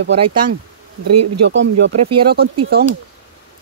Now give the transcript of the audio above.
Por ahí están. Yo prefiero con tizón.